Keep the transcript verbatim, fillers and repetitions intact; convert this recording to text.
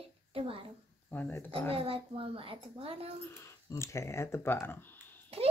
The bottom. One at the bottom. And then like one more at the bottom. Okay, at the bottom.